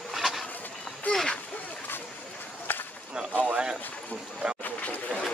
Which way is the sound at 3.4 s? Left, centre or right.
Right.